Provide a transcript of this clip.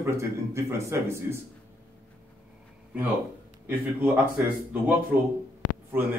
Separated in different services. You know, if you could access the workflow through an